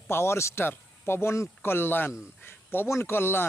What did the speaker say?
Power star Pawan Kalyan. Pawan Kalyan.